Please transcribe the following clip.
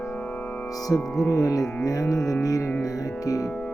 ಸದ್ಗುರು ಅಲ್ಲಿ ಜ್ಞಾನದ ನೀರನ್ನು ಹಾಕಿ.